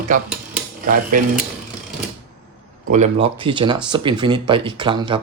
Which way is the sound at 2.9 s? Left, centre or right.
Centre.